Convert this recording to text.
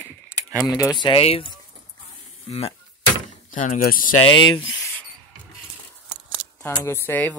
Time to go save. Time to go save. Time to go save.